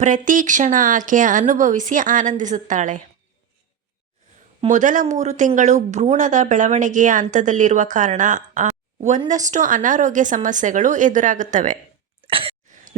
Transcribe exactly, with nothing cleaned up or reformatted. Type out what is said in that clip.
ಪ್ರತಿ ಕ್ಷಣ ಆಕೆ ಅನುಭವಿಸಿ ಆನಂದಿಸುತ್ತಾಳೆ. ಮೊದಲ ಮೂರು ತಿಂಗಳು ಭ್ರೂಣದ ಬೆಳವಣಿಗೆಯ ಹಂತದಲ್ಲಿರುವ ಕಾರಣ ಒಂದಷ್ಟು ಅನಾರೋಗ್ಯ ಸಮಸ್ಯೆಗಳು ಎದುರಾಗುತ್ತವೆ.